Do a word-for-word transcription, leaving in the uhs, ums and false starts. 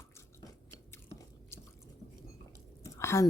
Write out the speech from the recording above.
한.